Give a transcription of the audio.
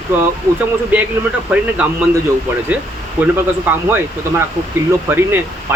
ઓછામાં ઓછું 2 કિલોમીટર ફરીને ગામમાં અંદર જવું પડે છે. કોઈને પણ કશું કામ હોય તો તમારે આખો કિલ્લો ફરીને.